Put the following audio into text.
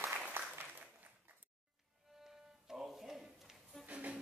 Okay.